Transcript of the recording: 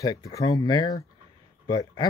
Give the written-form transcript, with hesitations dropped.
Take the chrome there, but I'm